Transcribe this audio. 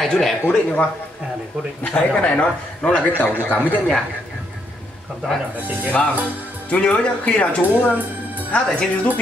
Chú để cố định cho con. À, để cố định. Đấy, cái này nó là cái tổng của cả mic âm nhạc. Không to nhỏ là chỉnh. Vâng. Chú nhớ nhá, khi nào chú hát ở trên YouTube.